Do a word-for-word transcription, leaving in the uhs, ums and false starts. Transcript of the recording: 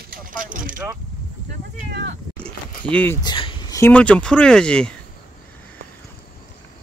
이 힘을 좀 풀어야지.